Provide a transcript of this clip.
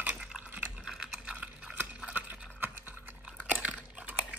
(no speech)